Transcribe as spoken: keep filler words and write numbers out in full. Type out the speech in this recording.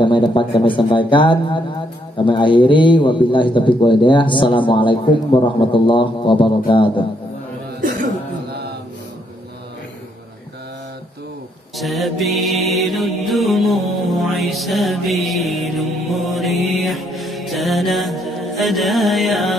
Kami dapat kami sampaikan. Kami akhiri, wabillahi taufiq wal hidayah. Assalamualaikum warahmatullahi wabarakatuh. سبيل الدموع سبيل مريح، تنهدى يا.